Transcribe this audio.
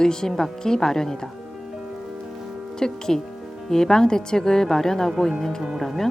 의심받기 마련이다. 특히 예방 대책을 마련하고 있는 경우라면.